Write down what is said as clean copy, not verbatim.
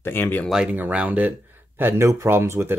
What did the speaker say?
the ambient lighting around it. Had no problems with it.